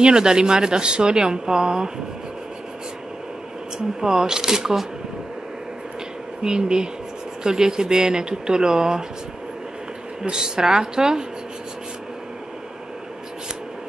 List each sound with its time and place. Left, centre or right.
0.0 s a woman's voice: right
3.7 s a woman's voice: right
6.4 s a woman's voice: right
10.3 s a woman's voice: right